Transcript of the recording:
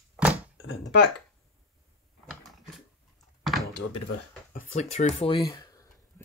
And then the back. I'll do a bit of a flick through for you.